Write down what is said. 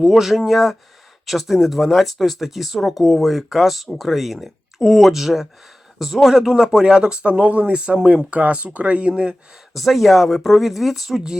Положення частини 12 статті 40 КАС України. Отже, з огляду на порядок, встановлений самим КАС України, заяви про відвід судді.